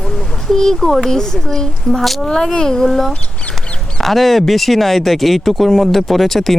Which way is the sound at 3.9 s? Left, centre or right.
Centre.